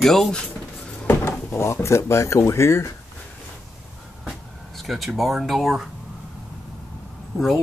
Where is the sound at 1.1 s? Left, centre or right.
Left.